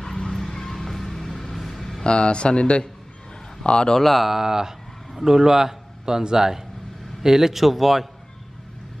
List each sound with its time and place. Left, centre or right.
0.7 s vehicle: centre
2.0 s speech: left
4.0 s a man's voice: centre
4.3 s a man's voice: centre
7.6 s a man's voice: centre